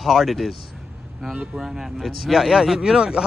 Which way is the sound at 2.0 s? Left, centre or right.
Centre.